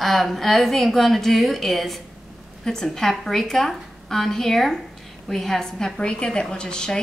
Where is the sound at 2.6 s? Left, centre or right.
Centre.